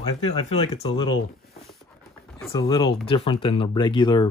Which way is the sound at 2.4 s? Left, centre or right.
Centre.